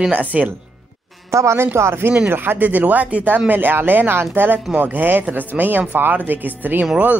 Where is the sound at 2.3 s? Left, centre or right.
Right.